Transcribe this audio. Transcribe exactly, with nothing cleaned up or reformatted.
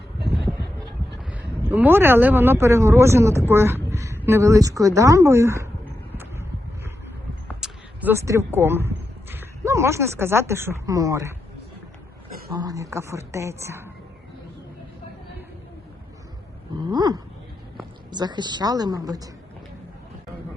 Море, але воно перегорожено такою невеличкою дамбою з острівком. Ну, можна сказати, що море. О, яка фортеця. М, Захищали, мабуть.